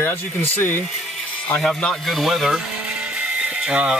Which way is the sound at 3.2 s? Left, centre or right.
Right.